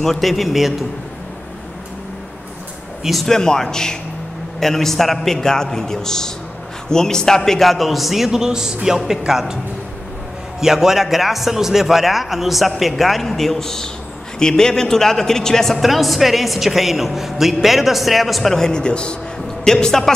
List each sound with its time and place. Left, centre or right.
0.0 s a woman's voice: centre
3.0 s speech: centre
3.3 s a man's voice: centre
10.6 s a woman's voice: centre